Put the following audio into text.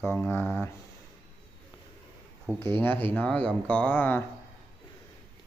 Còn phụ kiện thì nó gồm có.